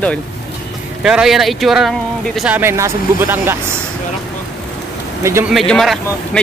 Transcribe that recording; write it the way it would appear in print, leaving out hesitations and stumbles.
Doon. Pero yan ang itsura ng dito sa amin, Nasugbu, Batangas. Medyo.